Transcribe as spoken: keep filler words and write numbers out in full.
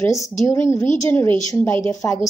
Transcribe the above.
During regeneration by their phagocytosis.